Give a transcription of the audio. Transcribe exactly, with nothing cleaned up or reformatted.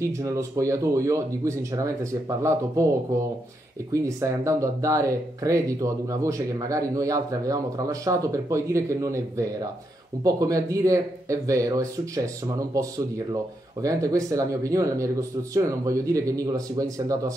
Nello spogliatoio, di cui sinceramente si è parlato poco, e quindi stai andando a dare credito ad una voce che magari noi altri avevamo tralasciato per poi dire che non è vera. Un po' come a dire: è vero, è successo, ma non posso dirlo. Ovviamente questa è la mia opinione, la mia ricostruzione, non voglio dire che Nicolas Higuain sia andato a